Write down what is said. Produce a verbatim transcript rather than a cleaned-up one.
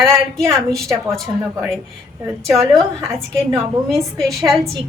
আর কি আমিষটা পছন্দ করে। চলো, আজকে নবমী স্পেশাল।